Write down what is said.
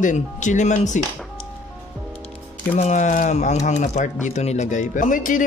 Din, chili mansi. Yung mga maanghang na part dito nilagay. Pero may chili.